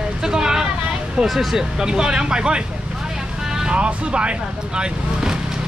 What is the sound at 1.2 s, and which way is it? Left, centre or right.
Speech, centre.